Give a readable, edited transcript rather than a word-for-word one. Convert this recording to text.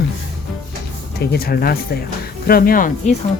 되게 잘 나왔어요. 그러면 이 상태.